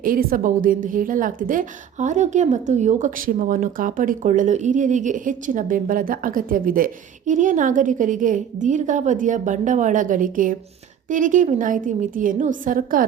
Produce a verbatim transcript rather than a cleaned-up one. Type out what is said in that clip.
ಏರಿಸಬಹುದು ಎಂದು ಹೇಳಲಾಗ್ತಿದೆ. ಆರೋಗ್ಯ ಮತ್ತು ಯೋಗಕ್ಷೇಮವನ್ನು ಕಾಪಾಡಿಕೊಳ್ಳಲು ಹಿರಿಯರಿಗೆ ಹೆಚ್ಚಿನ ಬೆಂಬಲದ ಅಗತ್ಯವಿದೆ. ಹಿರಿಯ ನಾಗರಿಕರಿಗೆ ದೀರ್ಘಾವಧಿಯ ಬಂಡವಾಳ ಗಳಿಕೆ ತೆರಿಗೆ ವಿನಾಯಿತಿ ಮಿತಿಯನ್ನು ಸರ್ಕಾರ.